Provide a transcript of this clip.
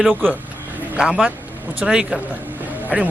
लोक कामात कुचराई करतात आणि.